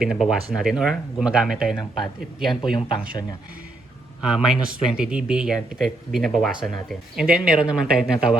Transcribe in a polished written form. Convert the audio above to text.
Binabawasan natin or gumagamit tayo ng pad. Yan po yung function niya. Minus 20 dB, yan, binabawasan natin. And then, meron naman tayo tinatawag